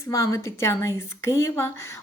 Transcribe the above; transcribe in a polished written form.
З вами Тетяна із Києва.